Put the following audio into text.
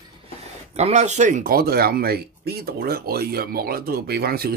咁咧，雖然嗰度有味，呢度咧我哋約莫咧都要俾翻少。